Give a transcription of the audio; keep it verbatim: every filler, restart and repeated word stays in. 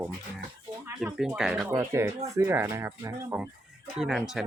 ผมนะฮะกินปิ้งไก่แล้วก็แจกเสื้อนะครับนะของพี่นันช